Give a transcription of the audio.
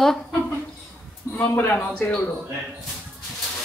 મમરાનો ચેવડો.